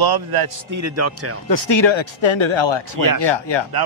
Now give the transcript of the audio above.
Loved that Steeda ducktail. The Steeda extended LX wing. Yes. Yeah, yeah. That